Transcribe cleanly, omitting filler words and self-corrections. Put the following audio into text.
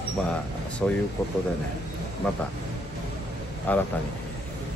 まあそういうことでね、また新たに。